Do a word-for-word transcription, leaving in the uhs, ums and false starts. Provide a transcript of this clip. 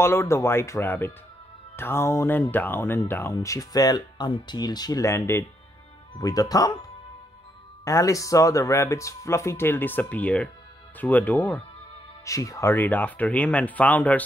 Followed the white rabbit. Down and down and down she fell until she landed with a thump. Alice saw the rabbit's fluffy tail disappear through a door. She hurried after him and found her.